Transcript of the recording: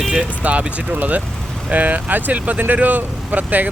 സ്ഥാപിച്ചിട്ടുള്ളത്. ആ ശില്പത്തിന്റെ ഒരു പ്രത്യേകത.